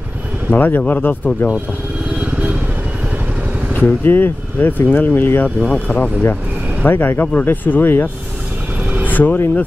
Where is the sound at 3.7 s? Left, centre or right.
Left.